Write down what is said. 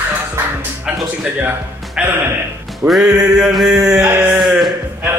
Langsung unboxing saja Iron Man ya. Wih, ini dia nih. Iron